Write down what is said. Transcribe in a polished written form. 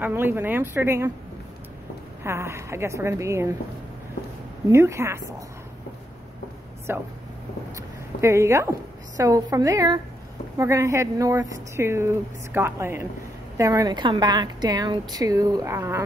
I'm leaving Amsterdam. I guess we're going to be in Newcastle. So there you go. So from there, we're going to head north to Scotland. Then we're going to come back down to